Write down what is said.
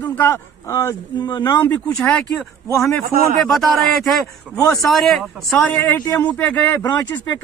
उनका नाम भी कुछ है कि वो हमें फोन पे बता रहे थे। वो सारे ATM पे गए, ब्रांचेस पे।